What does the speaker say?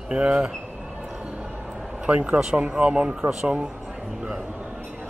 Yeah. Plain croissant, almond croissant. No.